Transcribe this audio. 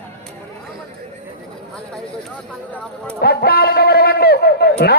14వ round.